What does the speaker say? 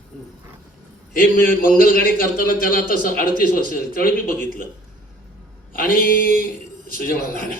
हे मी मंगलगाणी करताना त्याला आता 38 वर्ष झाली, त्यावेळी मी बघितलं. आणि सुजय म्हणाला, नाही.